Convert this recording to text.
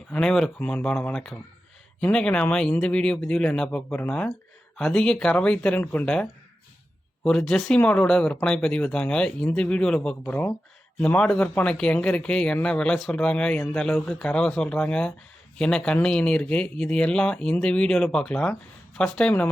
அனைவருக்கும் அன்பான வணக்கம். இன்றைக்கி நாம் இந்த வீடியோ பதிவில் என்ன பார்க்க போகிறோன்னா, அதிக கறவை திறன் கொண்ட ஒரு ஜெஸ்ஸி மாடோட விற்பனை பதிவு தாங்க இந்த வீடியோவில் பார்க்க போகிறோம். இந்த மாடு விற்பனைக்கு எங்கே இருக்குது, என்ன விலை சொல்கிறாங்க, எந்த அளவுக்கு கறவை சொல்கிறாங்க, என்ன கண்ணு இனி இருக்குது, இது எல்லாம் இந்த வீடியோவில் பார்க்கலாம். ஃபஸ்ட் டைம் நம்ம